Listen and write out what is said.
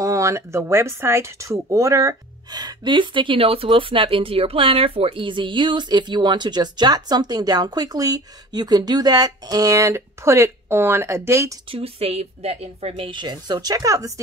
On the website to order. These sticky notes will snap into your planner for easy use. If you want to just jot something down quickly, you can do that and put it on a date to save that information. So check out the